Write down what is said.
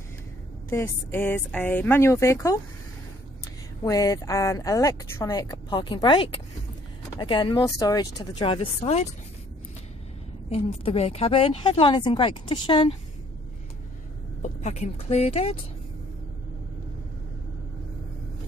This is a manual vehicle with an electronic parking brake. Again, more storage to the driver's side in the rear cabin. Headline is in great condition. Book pack included.